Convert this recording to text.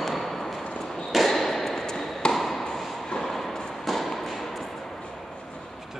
Putain.